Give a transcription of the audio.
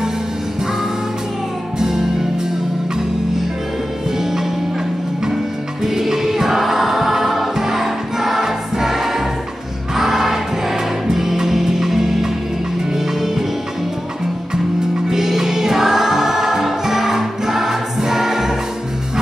I can be. Be all that God says I can be. Be all that God says.